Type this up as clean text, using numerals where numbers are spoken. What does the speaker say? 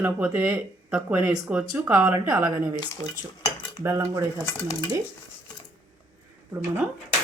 తినకపోతే తక్కువైనా వేసుకోవచ్చు, కావాలంటే అలాగనే వేసుకోవచ్చు. బెల్లం కూడా వేసేస్తున్నానండి. ఇప్పుడు మనం